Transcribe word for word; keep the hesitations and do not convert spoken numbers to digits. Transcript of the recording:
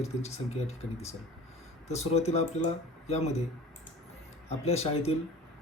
विद्यार्थ्यांची संख्या या ठिकाणी दिसेल. तर सुरुवातीला आपल्याला यामध्ये आपल्या शाळेतील.